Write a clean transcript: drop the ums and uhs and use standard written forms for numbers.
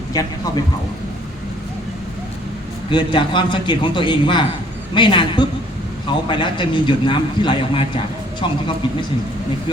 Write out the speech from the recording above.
แก๊สเข้าไปเผา เกิดจากความสังเกตของตัวเองว่าไม่นานปุ๊บเผาไปแล้วจะมีหยดน้ำที่ไหลออกมาจากช่องที่เขาปิดไม่สนิทในเครื่อง